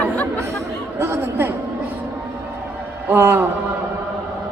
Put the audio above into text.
써줬는데 와.